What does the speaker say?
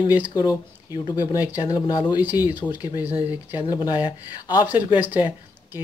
Waste करो, YouTube पे अपना एक चैनल बना लो। इसी सोच के पे एक चैनल बनाया है। आपसे रिक्वेस्ट है कि।